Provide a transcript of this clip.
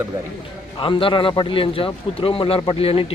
आमदार राणा पाटील यांच्या पुत्र मल्हार पाटील यांनी.